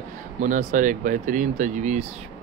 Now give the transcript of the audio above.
मुनहसर एक बेहतरीन तजवीज़।